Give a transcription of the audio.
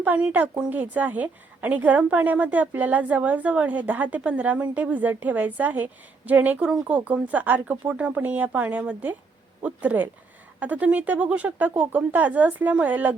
पाणी टाकून घ्यायचं आहे आणि गरम पाण्यामध्ये आपल्याला जवळजवळ हे 10 ते 15 मिनिटे भिजत ठेवायचं आहे, जेणेकरून कोकमचा अर्क पूर्णपणे या पाण्यामध्ये उतरेल. आता तुम्ही इथे बघू शकता, कोकम ताजं असल्यामुळे.